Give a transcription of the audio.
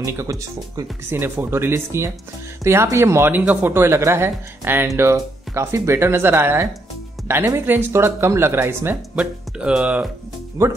का कुछ किसी ने फोटो रिलीज की है। तो यहाँ पे ये मॉर्निंग का फोटो लग रहा है एंड काफ़ी बेटर नज़र आया है। डायनेमिक रेंज थोड़ा कम लग रहा है इसमें, बट गुड।